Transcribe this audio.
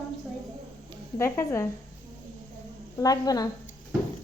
দেখা যায়, লাগবে না।